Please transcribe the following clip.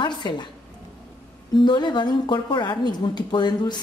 No le van a incorporar ningún tipo de endulzante.